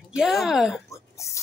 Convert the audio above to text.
Yeah.